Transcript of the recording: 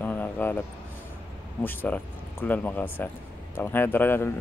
هنا غالب مشترك كل المقاسات. طبعا هاي الدراجة.